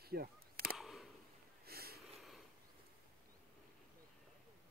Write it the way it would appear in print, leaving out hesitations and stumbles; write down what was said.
Hier.